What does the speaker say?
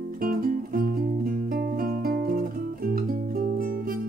(no speech)